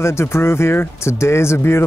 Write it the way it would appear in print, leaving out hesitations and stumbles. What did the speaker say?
Nothing to prove here. Today's a beautiful